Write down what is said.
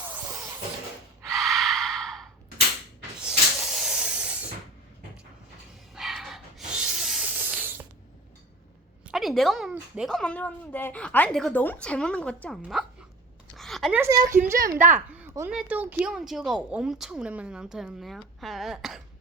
아니 내가 만들었는데, 아니 내가 너무 잘 만든 것 같지 않나? 안녕하세요, 김지호입니다. 오늘 또 귀여운 지호가 엄청 오랜만에 나타났네요.